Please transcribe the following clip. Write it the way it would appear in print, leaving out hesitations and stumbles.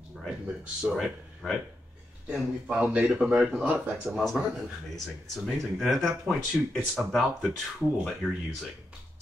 Mix. So, Right. And we found Native American artifacts in Mount Vernon. Amazing. It's amazing. And at that point, too, it's about the tool that you're using.